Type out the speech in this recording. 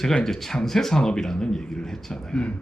제가 이제 창세 산업이라는 얘기를 했잖아요.